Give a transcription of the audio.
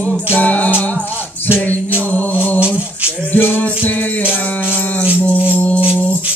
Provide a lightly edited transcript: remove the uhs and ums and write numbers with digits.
Nunca, Señor, yo te amo.